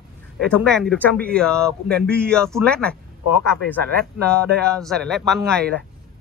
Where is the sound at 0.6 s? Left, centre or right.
Centre.